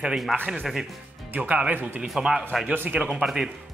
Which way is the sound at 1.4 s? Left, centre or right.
Right.